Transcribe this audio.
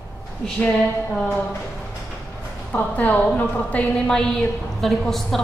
Že proteiny mají velikost.